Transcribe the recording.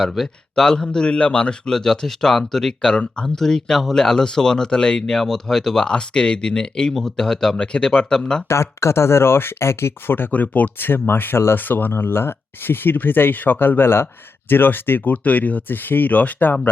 পারবে। তো আলহামদুলিল্লাহ মানুষগুলো যথেষ্ট আন্তরিক, কারণ আন্তরিক না হলে আল্লাহ সুবহানাহু ওয়া তাআলা এই নিয়ামত হয়তোবা আজকের এই দিনে এই মুহূর্তে হয়তো আমরা খেতে পারতাম না। টাটকা তাজা রস এক এক ফোঁটা করে পড়ছে, মাশাআল্লাহ সুবহানাল্লাহ। শিশির ভেজা এই সকালবেলা যে রস দিয়ে গুড় তৈরি হচ্ছে সেই রসটা আমরা